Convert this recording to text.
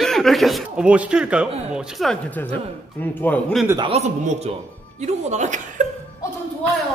왜 이렇게 뭐 시켜줄까요? 뭐 식사 괜찮으세요? 좋아요. 우리 근데 나가서 못 먹죠? 이러고 나갈까요? 전 좋아요.